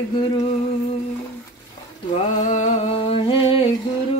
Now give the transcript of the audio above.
Waheguru.